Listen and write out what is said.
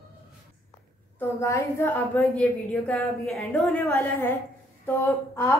तो गाइस अब ये वीडियो का अभी एंड होने वाला है, तो आप।